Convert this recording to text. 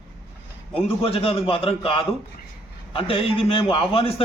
ముందుకు వచ్చేటందుకు మాత్రం కాదు. అంటే ఇది మేము ఆహ్వానిస్తాం.